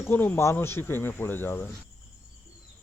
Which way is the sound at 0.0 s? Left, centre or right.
Left.